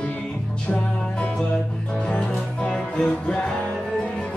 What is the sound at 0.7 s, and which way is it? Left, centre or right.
Music, left.